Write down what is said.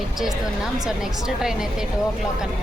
Wait చేస్తున్నాం. So next train అయితే 2 o'clock అనమాట.